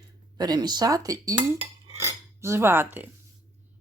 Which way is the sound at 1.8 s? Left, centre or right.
Centre.